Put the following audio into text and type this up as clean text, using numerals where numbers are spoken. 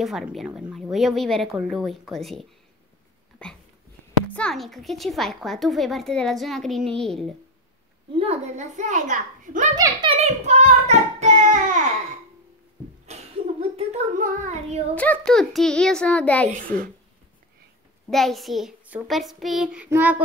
Fare un piano per Mario, voglio vivere con lui così. Vabbè. Sonic, che ci fai qua? Tu fai parte della zona Green Hill. No, della Sega. Ma che te ne importa a te? Ho buttato Mario. Ciao a tutti, io sono Daisy. Daisy, Super Spin, nuova.